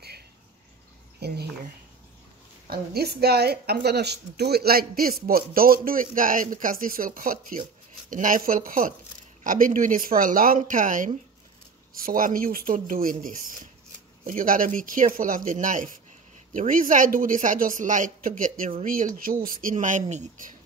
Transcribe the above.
In here. And this guy, I'm gonna do it like this, but don't do it, guy, because this will cut you. The knife will cut. I've been doing this for a long time, so I'm used to doing this. But you gotta be careful of the knife. The reason I do this, I just like to get the real juice in my meat.